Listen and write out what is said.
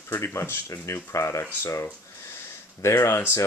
Pretty much a new product, so they're on sale.